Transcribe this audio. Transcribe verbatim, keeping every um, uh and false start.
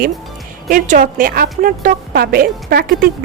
এর যত্নে আপনার ত্বক পাবে প্রাকৃতিক।